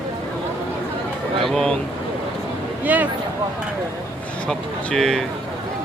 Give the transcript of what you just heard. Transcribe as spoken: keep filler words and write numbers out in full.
এবং সবচেয়ে।